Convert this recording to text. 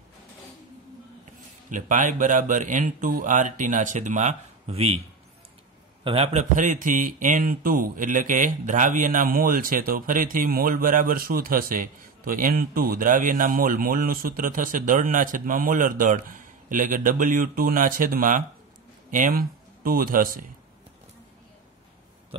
એટલે પાઈ બરાબર N2 RTના છેદમાં વી. હવે આપણે ફરીથી N2 એટલે કે દ્રાવ્યના મોલ છે, તો ફરીથી મોલ બરાબર શું થશે? તો N2 દ્રાવ્યના મોલ, મોલનું સૂત્ર થશે દળના છેદમાં મોલર દળ, એટલે કે W2ના છેદમાં M2 થશે. તો.